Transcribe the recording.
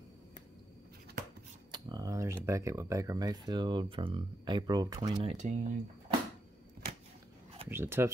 There's a Beckett with Baker Mayfield from April of 2019. There's a tough